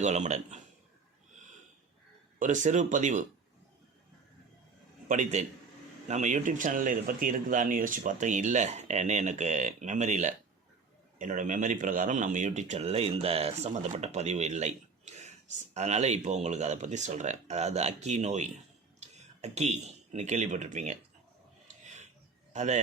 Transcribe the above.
வளமுடன். ஒரு சிறு பதிவு படித்தேன். நம்ம யூடியூப் சேனலில் இதை பற்றி இருக்குதான்னு யோசித்து பார்த்தேன். இல்லை, ஏன்னு எனக்கு மெமரியில், என்னோடய மெமரி பிரகாரம் நம்ம யூடியூப் சேனலில் இந்த சம்மந்தப்பட்ட பதிவு இல்லை. அதனால் இப்போ உங்களுக்கு அதை பற்றி சொல்கிறேன். அதாவது அக்கி நோய், அக்கின்னு கேள்விப்பட்டிருப்பீங்க. அதை.